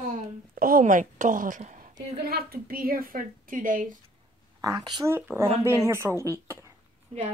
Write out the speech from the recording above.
Oh my god. He's gonna have to be here for 2 days. Actually, let him be in here for a week. Yeah.